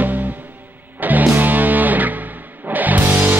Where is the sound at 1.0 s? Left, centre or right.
Right.